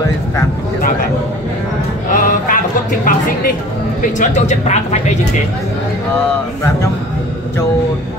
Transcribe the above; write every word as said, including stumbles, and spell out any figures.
តាមជាក់ស្ដែង។ អឺការប្រកួត kickboxing នេះភាគច្រើនចូលចិត្តប្រើក្បាច់អីជាងគេ? អឺសម្រាប់ខ្ញុំចូល។